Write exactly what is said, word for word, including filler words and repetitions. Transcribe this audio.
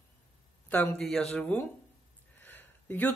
Там, где я живу.